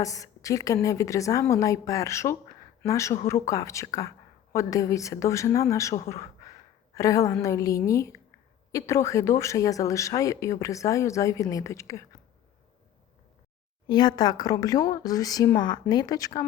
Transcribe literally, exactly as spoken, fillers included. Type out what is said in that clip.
Тільки не відрізаємо найпершу нашого рукавчика. От дивіться, довжина нашого регланної лінії. І трохи довше я залишаю і обрізаю зайві ниточки. Я так роблю з усіма ниточками.